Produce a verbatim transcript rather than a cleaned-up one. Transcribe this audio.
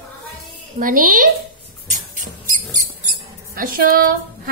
মানে আসো।